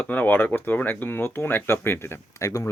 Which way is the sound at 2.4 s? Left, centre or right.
Left.